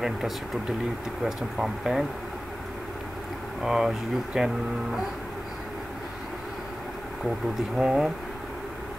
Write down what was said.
Interested to delete the question from bank, you can go to the home.